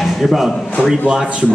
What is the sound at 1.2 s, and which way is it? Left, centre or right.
Speech, right.